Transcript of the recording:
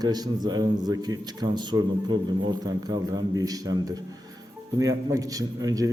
Arkadaşınızla aranızdaki çıkan sorunu, problemi ortadan kaldıran bir işlemdir. Bunu yapmak için öncelikle